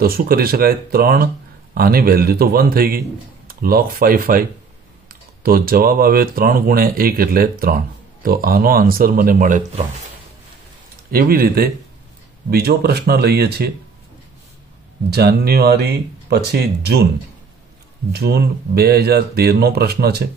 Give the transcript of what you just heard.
તો શું કરી શકાય? ત્રણ, આની વેલ્યુ તો વન થઈ ગઈ, log five five. તો જવાબ આવે ત્રણ ગુણ્યા એક એટલે ત્રણ. તો આનો આન્સર મને મળે ત્રણ. એવી રીતે બીજો પ્રશ્ન લઈએ છીએ. જાન્યુઆરી પછી જૂન, જૂન 2013નો પ્રશ્ન છે.